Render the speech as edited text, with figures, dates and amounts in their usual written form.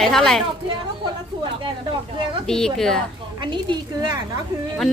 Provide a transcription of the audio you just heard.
เท่าไหร่ ดอกเกลือก็คนละส่วนกันดอกเกลือก็คือ ดีเกลือ อันนี้ดีเกลือเนาะคือ มัน